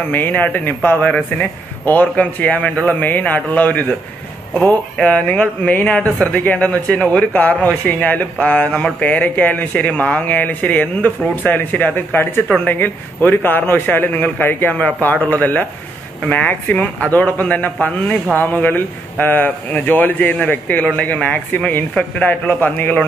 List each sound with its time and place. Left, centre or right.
0.1 s speech: left